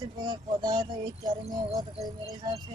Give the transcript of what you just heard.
रुपये का पौधा है, तो एक क्यारी में होगा तो करीब मेरे हिसाब से।